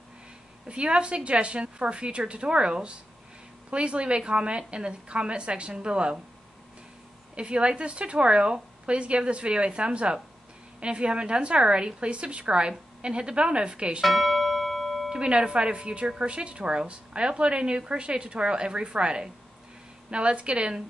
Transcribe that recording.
If you have suggestions for future tutorials, please leave a comment in the comment section below. If you like this tutorial, please give this video a thumbs up. And if you haven't done so already, please subscribe and hit the bell notification to be notified of future crochet tutorials. I upload a new crochet tutorial every Friday. Now let's get in.